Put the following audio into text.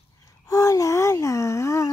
Oh là là.